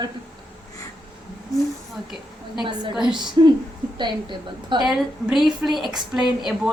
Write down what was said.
Okay, next question. Time table. Tell, briefly explain about.